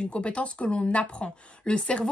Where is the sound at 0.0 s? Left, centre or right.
Left.